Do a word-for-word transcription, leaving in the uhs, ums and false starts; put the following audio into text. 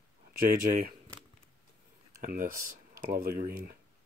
J J, and this. I love the green.